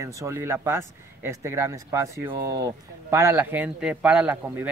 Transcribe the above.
En Sol y La Paz, este gran espacio para la gente, para la convivencia.